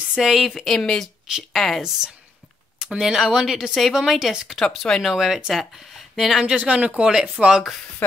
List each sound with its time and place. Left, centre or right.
0.1 s speech: centre
0.6 s a woman's voice: centre
3.0 s speech: centre
4.5 s speech: centre
5.0 s speech: centre
6.4 s speech: right
7.0 s speech: centre